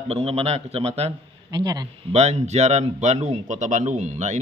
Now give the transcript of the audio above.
Bandung mana kecamatan? Banjaran. Banjaran Bandung, Kota Bandung. Nah, ini.